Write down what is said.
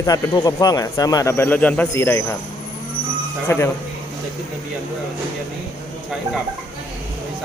ษัทเป็นผู้ครอบครองอ่ะสามารถเอาไปลดหย่อนภาษีได้ครับ เข้าใจไหม มันจะขึ้นทะเบียนด้วยว่าทะเบียนนี้ใช้กับบริษัท